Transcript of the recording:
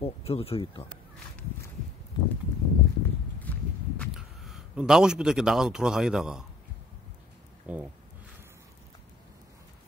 저도 저기 있다. 나가고 싶을 때 이렇게 나가서 돌아다니다가.